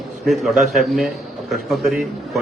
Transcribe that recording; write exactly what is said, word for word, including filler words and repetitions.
સ્મિત લોઢા સાહેબને પ્રશ્નોત્તરી.